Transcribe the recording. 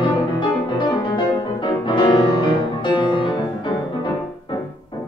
(no speech)